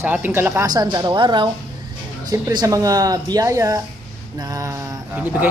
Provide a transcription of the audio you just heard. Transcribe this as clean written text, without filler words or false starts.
Sa ating kalakasan sa araw-araw. Siyempre sa mga biyaya na binibigay.